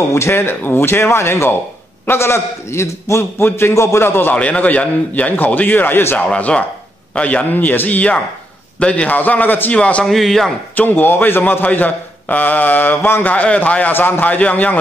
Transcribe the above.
5000万人口，那个不经过不到多少年，那个人口就越来越少了，是吧？啊，人也是一样，那你好像那个计划生育一样，中国为什么推出放开二胎啊、三胎这样样？